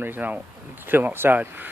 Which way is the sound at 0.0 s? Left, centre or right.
Right.